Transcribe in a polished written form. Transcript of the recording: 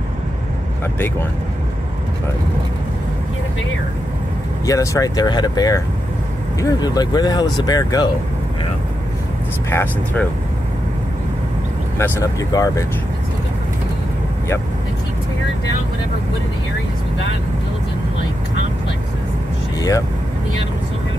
A big one. But he had a bear. Yeah, that's right. There had a bear. You're like, where the hell does the bear go? You know? Just passing through. Messing up your garbage. It's looking for food. Yep. They keep tearing down whatever wooded areas we got and building like complexes and shit. Yep. And the animals don't have